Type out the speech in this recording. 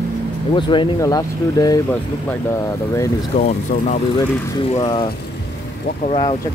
It was raining the last few days, but it looks like the rain is gone. So now we're ready to walk around, check.